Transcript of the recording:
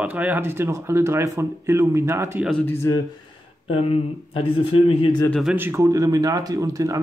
Reihe hatte ich dann noch alle drei von Illuminati, also diese Filme hier, der Da Vinci Code, Illuminati und den anderen.